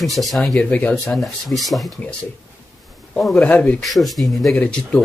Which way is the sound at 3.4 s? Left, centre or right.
Centre.